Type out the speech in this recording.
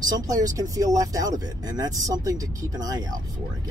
Some players can feel left out of it, and that's something to keep an eye out for, I guess.